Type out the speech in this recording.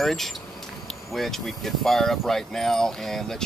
Carriage, which we could fire up right now and let